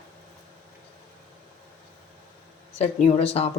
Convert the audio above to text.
சட்னியோடு சாப்பிட.